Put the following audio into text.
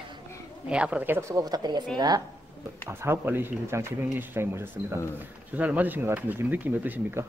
네, 앞으로도 계속 수고 부탁드리겠습니다. 사업관리실장 최병진 실장님 모셨습니다. 주사를 맞으신 것 같은데 지금 느낌이 어떠십니까?